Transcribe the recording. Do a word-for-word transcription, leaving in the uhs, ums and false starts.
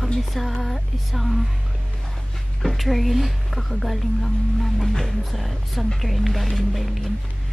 Kami sa isang train. Kakagaling lang namin doon sa isang train galing Berlin.